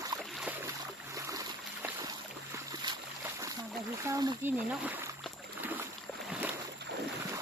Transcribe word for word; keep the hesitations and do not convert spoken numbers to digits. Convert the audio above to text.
หากะที่เศร้าเมื่อกี้นี่เนาะ